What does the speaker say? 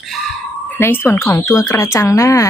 ในส่วนของตัวกระจังหน้า